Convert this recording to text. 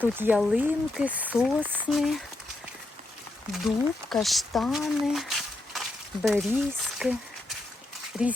Тут ялинки, сосни, дуб, каштани, берізки.